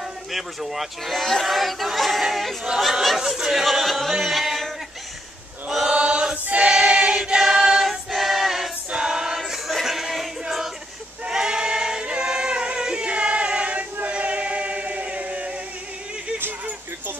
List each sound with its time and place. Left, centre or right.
0.3 s speech: centre
4.1 s music: centre
5.7 s choir: centre
6.3 s choir: right
6.7 s choir: centre
7.3 s choir: centre
9.5 s music: centre
11.2 s choir: centre